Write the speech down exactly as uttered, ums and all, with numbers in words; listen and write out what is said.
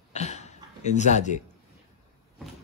Ensayé.